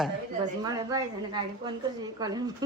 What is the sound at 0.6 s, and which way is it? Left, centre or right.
A woman's voice, centre.